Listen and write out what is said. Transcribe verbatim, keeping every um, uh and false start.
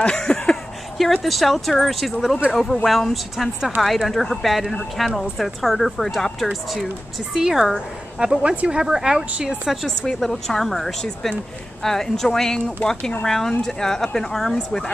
Here at the shelter, she's a little bit overwhelmed. She tends to hide under her bed in her kennel, so it's harder for adopters to, to see her. Uh, but once you have her out, she is such a sweet little charmer. She's been uh, enjoying walking around uh, up in arms with